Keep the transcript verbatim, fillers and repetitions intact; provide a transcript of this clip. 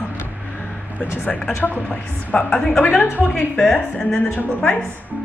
Which is like a chocolate place. But I think, are we going to Torquay first and then the chocolate place?